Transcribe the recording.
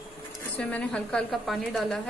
इसमें मैंने हल्का हल्का पानी डाला है।